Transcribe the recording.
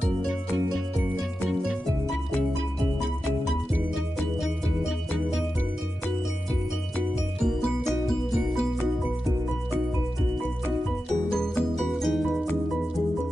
(no speech)